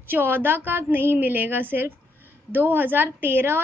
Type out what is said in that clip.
14 का नहीं मिलेगा, सिर्फ 2013।